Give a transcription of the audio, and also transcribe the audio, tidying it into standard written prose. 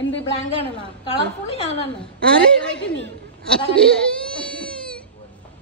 എന്ത് blank ആണെന്നാ? Colourful ഞാനാണ്, നീ.